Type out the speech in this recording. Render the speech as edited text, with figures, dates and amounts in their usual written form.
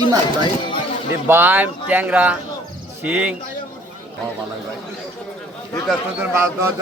কি মাছ ভাই? বাইম, ট্যাংরা, শিং। ভালোই ভাই। মাছ।